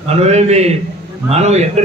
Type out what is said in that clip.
మనం ఎక్కడ.